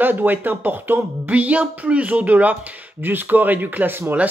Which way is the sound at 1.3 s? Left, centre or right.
Right.